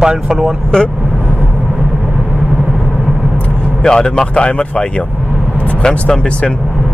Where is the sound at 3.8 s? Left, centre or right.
Centre.